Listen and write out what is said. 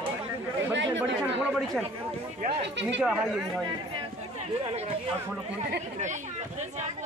बड़ी चैन, बड़ी चैन खोलो, बड़ी चैन नीचे। हाँ ये, हाँ ये, हाँ, खोलो खोलो।